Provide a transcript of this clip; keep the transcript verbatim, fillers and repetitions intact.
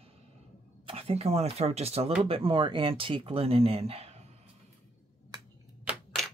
I think I want to throw just a little bit more antique linen in.